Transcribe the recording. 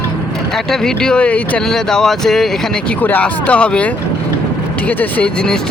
একটা ভিডিও এই চ্যানেলে দেওয়া আছে, এখানে কি করে আসতে হবে, ঠিক আছে, সেই জিনিসটা।